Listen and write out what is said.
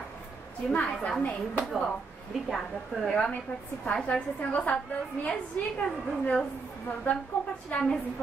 Demais, amei, muito bom. Obrigada, Pam. Eu amei participar, espero que vocês tenham gostado das minhas dicas, dos meus... Vou compartilhar minhas informações.